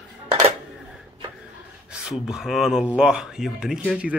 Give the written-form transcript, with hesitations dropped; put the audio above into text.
सुबहान अल्लाह, ये पता नहीं क्या चीज़ है।